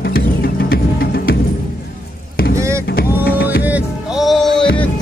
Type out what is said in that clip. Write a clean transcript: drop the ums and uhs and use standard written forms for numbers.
1 2 1 2 1।